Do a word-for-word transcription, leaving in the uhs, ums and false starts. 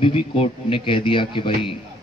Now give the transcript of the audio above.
भी कोर्ट ने कह दिया कि भाई।